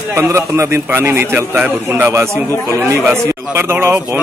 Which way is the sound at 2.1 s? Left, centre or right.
Right.